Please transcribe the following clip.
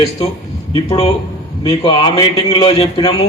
చేస్తూ ఇప్పుడు మీకు ఆ మీటింగ్లో చెప్పినాము.